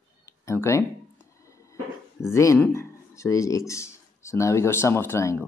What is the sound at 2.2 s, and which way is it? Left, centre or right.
Speech, centre.